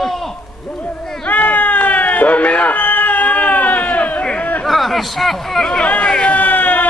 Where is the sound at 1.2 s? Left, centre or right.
Left.